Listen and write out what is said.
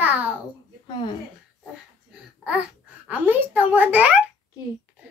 দাও। হ্যাঁ। আমি তোমাদের কি?